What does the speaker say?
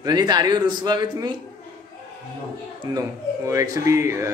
Ranjit, are you रुसवा with me? No. वो actually.